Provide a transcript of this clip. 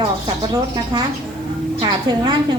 อกสับปะรดนะคะ ผ่าเชิงล่างเชิง